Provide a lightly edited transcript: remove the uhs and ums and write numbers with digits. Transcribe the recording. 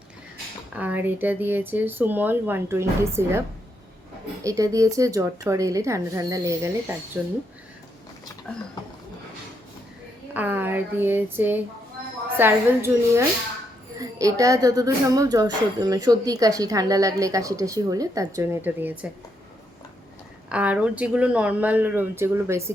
আর এটা দিয়েছে সুমল 120 সিরাপ, এটা দিয়েছে জ্বর ঠর এলে, ঠান্ডা ঠান্ডা লেগে গেলে তার জন্য। আর দিয়েছে সার্ভেল জুনিয়র, এটা যতদূর সম্ভব জ্বর মানে সর্দি কাশি, ঠান্ডা লাগলে কাশি টাশি হলে তার জন্য এটা দিয়েছে। আর ওর যেগুলো নর্মাল, যেগুলো বেসিক।